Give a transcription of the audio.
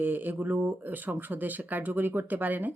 এগুলো সংসদে সে কার্যকরী করতে পারে না।